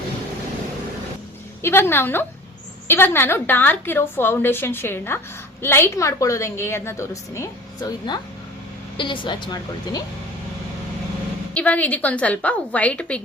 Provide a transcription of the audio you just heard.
ಇವಾಗ ನಾನು ಡಾರ್ಕ್ ಇರೋ ಫೌಂಡೇಶನ್ ಶೇಡ್ನ ಲೈಟ್ ಮಾಡ್ಕೊಳ್ಳೋದು ಹೆಂಗೆ, ಅದನ್ನ ತೋರಿಸ್ತೀನಿ. ಸೊ ಇದನ್ನ ಇಲ್ಲಿ ಸ್ವಾಚ್ ಮಾಡ್ಕೊಳ್ತೀನಿ. ಇವಾಗ ಇದಕ್ಕೊಂದು ಸ್ವಲ್ಪ ವೈಟ್.